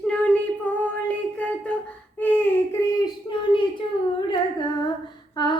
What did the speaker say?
కృష్ణుని పోలికతో ఈ కృష్ణుని చూడగా.